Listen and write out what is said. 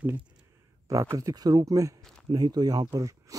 अपने प्राकृतिक स्वरूप में, नहीं तो यहाँ पर।